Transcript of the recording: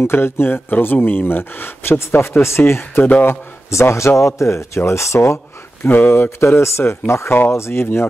Konkrétně rozumíme? Představte si teda zahřáté těleso, které se nachází v nějakém